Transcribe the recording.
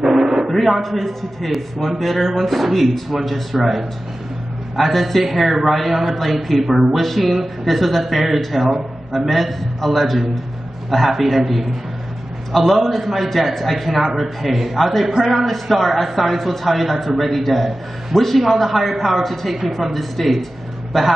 Three entrees to taste, one bitter, one sweet, one just right. As I sit here writing on a blank paper, wishing this was a fairy tale, a myth, a legend, a happy ending. Alone is my debt I cannot repay. As I pray on the star, as science will tell you that's already dead. Wishing on the higher power to take me from this state. But